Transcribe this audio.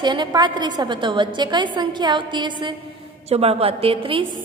અને 35 આપે તો વચ્ચે કઈ સંખ્યા આવતી હશે? જો બાળકો, આ 33.